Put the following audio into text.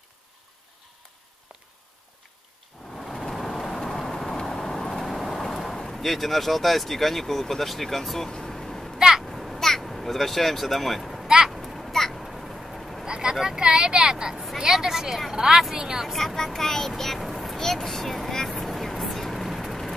Дети, наши алтайские каникулы подошли к концу. Да. Да. Возвращаемся домой. Да. Да. Пока-пока, ребята. В следующий раз вернемся. Пока-пока, ребята. В следующий раз вернемся.